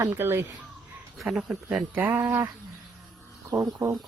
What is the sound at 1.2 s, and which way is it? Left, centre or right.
Speech, centre.